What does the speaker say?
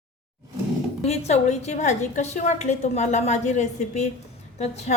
ही चवळीची भाजी कशी वाटली तुम्हाला माझी रेसिपी? तर छान.